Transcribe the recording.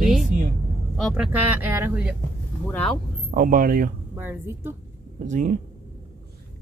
Sim, ó. Ó, pra cá é área rural. Ó o bar aí, ó. Barzito. Barzinho.